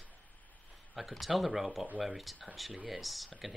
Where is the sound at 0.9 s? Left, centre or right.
Centre.